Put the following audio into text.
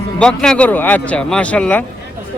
বকনা গরু। আচ্ছা, মাশাল্লাহ।